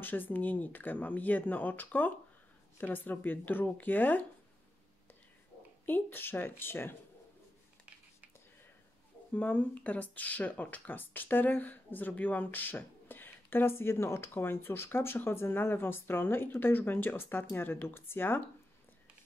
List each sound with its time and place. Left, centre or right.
0.0 s speech: left
5.9 s speech: left
9.3 s speech: left